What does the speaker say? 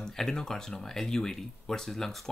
Adenocarcinoma, LUAD, versus lung